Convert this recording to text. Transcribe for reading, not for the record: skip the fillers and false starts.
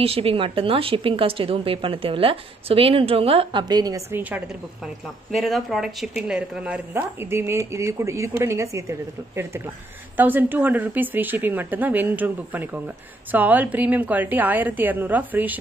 Shipping மட்டும்தான். Shipping cost எதுவும் பே பண்ண தேவையில்ல. ஸோ வேணுன்றவங்க அப்படியே நீங்கள் ஸ்க்ரீன்ஷாட் எடுத்துட்டு புக் பண்ணிக்கலாம். வேறு ஏதாவது ப்ராடக்ட் ஷிப்பிங்கில் இருக்கிற மாதிரி இருந்தால் இது கூட நீங்கள் சேர்த்து எடுத்துக்கலாம். 1200 rupees free shipping மட்டும்தான். வேணுன்றவங்க புக் பண்ணிக்கோங்க. So all premium quality 1200 ரூபா ஃப்ரீ.